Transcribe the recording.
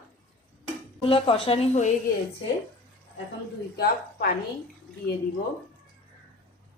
কষানি হয়ে গিয়েছে, এখন 2 কাপ পানি দিয়ে দিব।